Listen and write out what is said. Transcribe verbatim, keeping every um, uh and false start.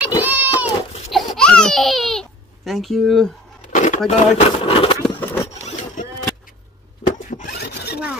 Thank you. Bye bye.